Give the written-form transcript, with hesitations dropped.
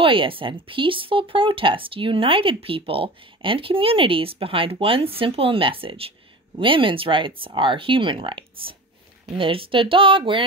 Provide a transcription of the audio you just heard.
Joyous and peaceful protest united people and communities behind one simple message: women's rights are human rights. And there's the dog wearing